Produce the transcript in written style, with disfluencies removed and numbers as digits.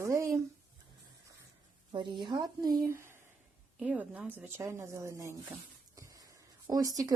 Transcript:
Леї варієгатної і одна звичайна зелененька. Ось тільки.